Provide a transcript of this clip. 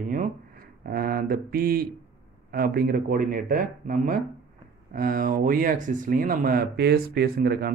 அந்த பி அப்படிங்கிற கோஆர்டினேட்டை நம்ம ஒய் ஆக்சிஸ்லேயும் நம்ம பேஸுங்கிற.